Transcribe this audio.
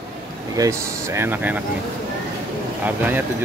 Ini guys, enak-enak nih. Harganya